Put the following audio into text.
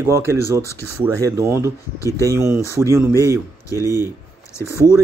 Igual aqueles outros que fura redondo, que tem um furinho no meio, que ele se fura.